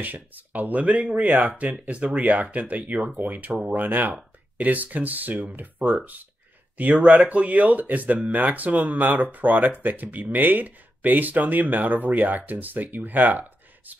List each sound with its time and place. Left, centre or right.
0.0 s speech: right